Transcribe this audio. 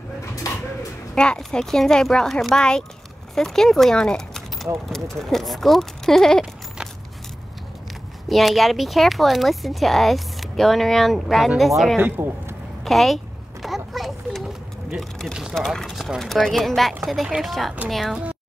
Kenzo brought her bike. It says Kinsley on it. Oh, It's school. Yeah, you got to be careful and listen to us going around, riding this around. People. Okay? Get you started. I'll get you started. We're getting back to the hair shop now.